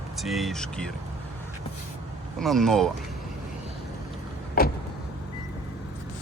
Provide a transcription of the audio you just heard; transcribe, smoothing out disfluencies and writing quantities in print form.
Цієї шкіри. Вона нова.